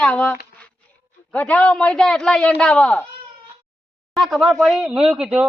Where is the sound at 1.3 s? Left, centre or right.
Left.